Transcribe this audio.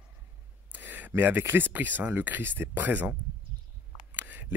Mais avec l'Esprit Saint, le Christ est présent.